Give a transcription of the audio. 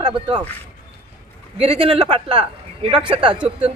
ప్రభుత్వం గిరిజనుల పట్ల వివక్షత చూపుతుంది.